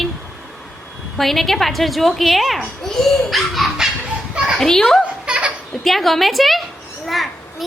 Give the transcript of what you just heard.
ભાઈને કે પાછળ જો કે. રિયુ, ત્યાં ગમે છે? ના.